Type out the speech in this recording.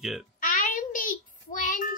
Get? I make friends.